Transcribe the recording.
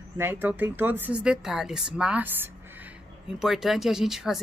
né? Então tem todos esses detalhes, mas o importante é a gente fazer.